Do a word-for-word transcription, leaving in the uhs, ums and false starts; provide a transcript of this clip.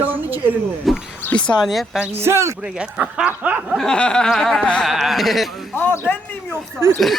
Yalandı ki elimle. Bir saniye ben yine Sen- buraya gel. Aa, ben miyim yoksa?